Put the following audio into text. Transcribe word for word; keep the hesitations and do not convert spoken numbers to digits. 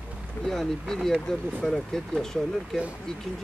Yani bir yerde bu felaket yaşanırken ikinci